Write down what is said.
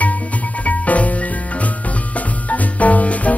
(no speech)